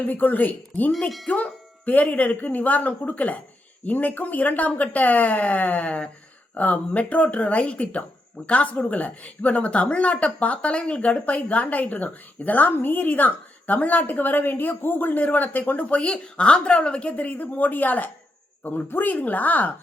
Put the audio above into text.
கல்விக் கொள்கை. இன்னைக்கும் பேரிடருக்கு நிவாரணம் கொடுக்கல. இன்னைக்கும் இரண்டாம் கட்ட மெட்ரோ ரயில் திட்டம் காசு கொடுக்கல. இப்ப நம்ம தமிழ்நாட்டை பார்த்தாலே எங்களுக்கு கடுப்பாயி காண்டாயிட்டு இருக்கோம். இதெல்லாம் மீறி தான் தமிழ்நாட்டுக்கு வர வேண்டிய கூகுள் நிறுவனத்தை கொண்டு போய் ஆந்திராவில் வைக்க தெரியுது மோடியால. இப்ப உங்களுக்கு புரியுதுங்களா?